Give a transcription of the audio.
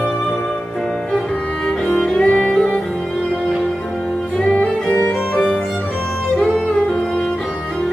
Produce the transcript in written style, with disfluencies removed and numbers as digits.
(no speech)